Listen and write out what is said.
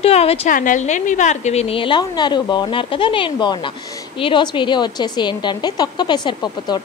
To our channel. నేను మీ భార్గవిని. ఎలా ఉన్నారు? బాగున్నారు కదా? నేను బాగున్నా. ఈరోజు వీడియో వచ్చేసి ఏంటంటే తొక్క పెసరపప్పుతో.